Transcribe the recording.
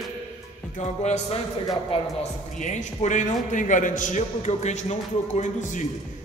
Então agora é só entregar para o nosso cliente, porém não tem garantia porque o cliente não trocou induzido.